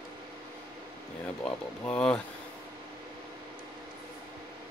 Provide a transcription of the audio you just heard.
Yeah, blah, blah, blah.